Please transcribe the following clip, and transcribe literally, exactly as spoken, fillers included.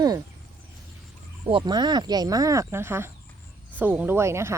อวบมากใหญ่มากนะคะ สูงด้วยนะคะ